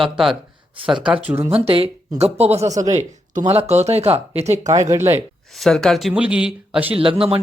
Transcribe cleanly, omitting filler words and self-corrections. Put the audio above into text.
लागतात. सरकार चिडून म्हणते, गप्प बसा सगळे, तुम्हाला कळतंय का येथे काय घडलंय? सरकारची मुलगी अशी लग्न.